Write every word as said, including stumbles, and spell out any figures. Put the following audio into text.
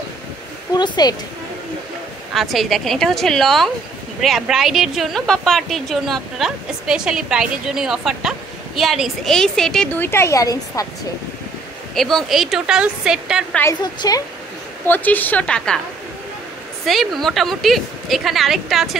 পুরো সেট। আচ্ছা, এই দেখেন, এটা হচ্ছে লং ব্রাইডের জন্য বা পার্টির জন্য, আপনারা স্পেশালি ব্রাইডের জন্য এই অফারটা। ইয়াররিংস, এই সেটে দুইটা ইয়াররিংস থাকছে এবং এই টোটাল সেটটার প্রাইস হচ্ছে পঁচিশশো টাকা। সেম মোটামুটি এখানে আরেকটা আছে।